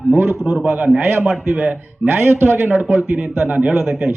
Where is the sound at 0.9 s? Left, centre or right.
Right.